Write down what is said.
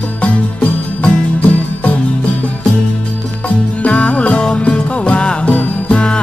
หนาวลมก็ว่าห่มผ้า